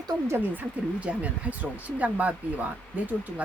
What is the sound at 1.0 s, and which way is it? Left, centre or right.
Speech, right.